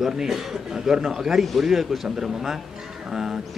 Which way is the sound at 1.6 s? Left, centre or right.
Centre.